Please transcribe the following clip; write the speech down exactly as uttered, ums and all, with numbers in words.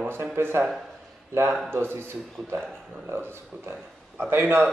Vamos a empezar la dosis subcutánea, ¿no? La dosis subcutánea. Acá hay una.